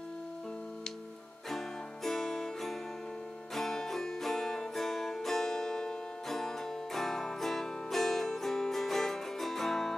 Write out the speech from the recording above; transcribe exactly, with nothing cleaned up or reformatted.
(no speech)